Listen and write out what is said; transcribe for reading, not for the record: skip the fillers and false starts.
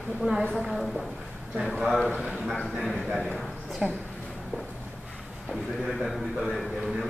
Una vez sacado. Enfocado a lo que es más alimentario, ¿no? Sí. Y precio de venta al público de 1 euro.